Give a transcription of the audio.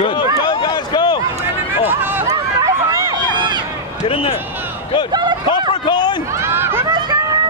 Go, go, guys, go! Oh. Get in there. Good. Call for Colin.